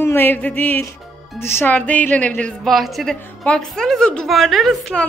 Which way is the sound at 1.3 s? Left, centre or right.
Left.